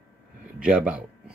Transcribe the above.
Jeb out.